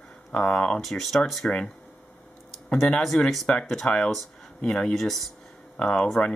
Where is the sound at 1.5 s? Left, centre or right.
Centre.